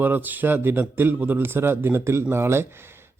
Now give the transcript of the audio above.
പുതുവത്സര ദിനത്തിൽ നാളെ.